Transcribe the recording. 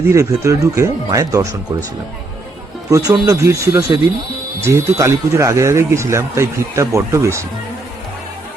ধীরে ভেতরে ঢুকে মায়ের দর্শন করেছিলাম। প্রচণ্ড ভিড় ছিল সেদিন, যেহেতু কালী পুজোর আগে আগে গেছিলাম তাই ভিড়টা বড্ড বেশি।